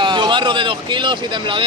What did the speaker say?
Yo barro de 2 kilos y tembladera.